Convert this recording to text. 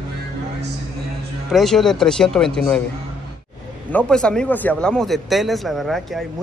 Precio de 329. No, pues amigos, si hablamos de teles, la verdad que hay